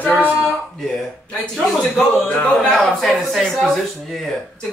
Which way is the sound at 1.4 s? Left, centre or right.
Centre.